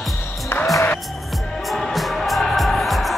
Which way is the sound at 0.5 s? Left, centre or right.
Left.